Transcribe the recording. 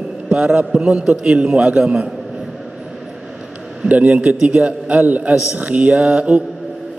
para penuntut ilmu agama. Dan yang ketiga, al-askhiya'u.